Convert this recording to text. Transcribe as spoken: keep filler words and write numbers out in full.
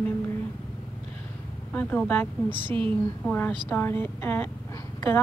Remember. I have to go back and see where I started at, 'cause I